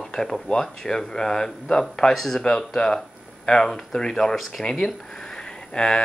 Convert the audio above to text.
Type of watch. The price is about around $30 Canadian.